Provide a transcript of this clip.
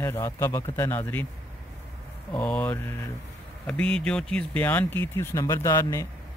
रात का वक्त है नाज़रीन, और अभी जो चीज़ बयान की थी उस नंबरदार ने।